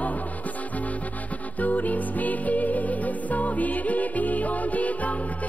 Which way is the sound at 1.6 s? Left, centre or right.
Left.